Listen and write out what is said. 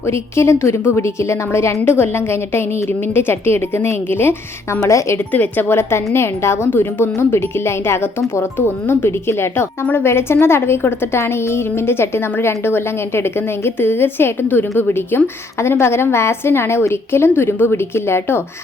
ഒരിക്കലും തുരുമ്പ് പിടിക്കില്ല. നമ്മൾ 2 കൊല്ലം കഴിഞ്ഞിട്ട് ഇനി ഇരുമ്പിന്റെ ചട്ടി എടുക്കുന്നതെങ്കിൽ നമ്മൾ എടുത്ത് വെച്ച പോലെ തന്നെ ഉണ്ടാവും, തുരുമ്പൊന്നും പിടിക്കില്ല. അതിന്റെ അകത്തും പുറത്തും ഒന്നും പിടിക്കില്ല കേട്ടോ. നമ്മൾ വെളിച്ചെണ്ണ തടവി കൊടുത്തിട്ടാണ് ഈ ഇരുമ്പിന്റെ ചട്ടി നമ്മൾ 2 കൊല്ലം കഴിഞ്ഞിട്ട് എടുക്കുന്നതെങ്കിൽ തീർച്ചയായിട്ടും തുരുമ്പ് പിടിക്കും. അതിന് പകരം വാസ്ലിനാണെങ്കിൽ ഒരിക്കലും തുരുമ്പ് പിടിക്കില്ല കേട്ടോ.